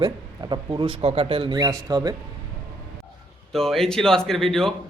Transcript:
একটা পুরুষ ককাটেল নিয়ে আসতে হবে। তো এই ছিল আজকের ভিডিও।